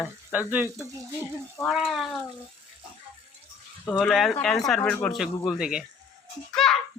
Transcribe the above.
তাহলে তুই হলো অ্যান্সার বের করছে গুগল থেকে।